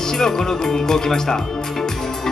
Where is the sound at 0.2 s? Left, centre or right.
Centre.